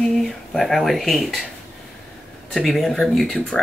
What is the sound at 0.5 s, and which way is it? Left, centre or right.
Speech, centre.